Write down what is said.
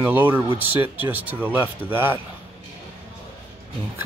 The loader would sit just to the left of that. Okay.